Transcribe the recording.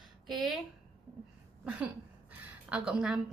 Okay. Agak.